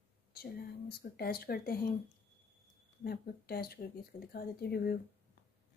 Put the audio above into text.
चलो हम इसको टेस्ट करते हैं। मैं आपको टेस्ट करके इसको दिखा देती हूँ रिव्यू।